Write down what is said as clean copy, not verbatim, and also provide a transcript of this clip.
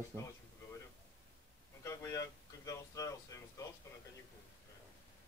Михайловичем поговорю. Ну, как бы я, когда устраивался, я ему сказал, что на каникулы устраиваюсь.